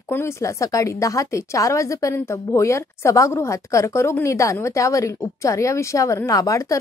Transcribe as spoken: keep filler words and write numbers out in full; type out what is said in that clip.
एकोणवीसला सकाळी दहा ते चार वाजेपर्यंत भोयर सभागृहात कर्करोग निदान व त्यावरील उपचार या विषयावर नाबार्डतर्फे.